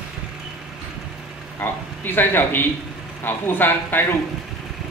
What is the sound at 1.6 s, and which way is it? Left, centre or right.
A man's voice, left.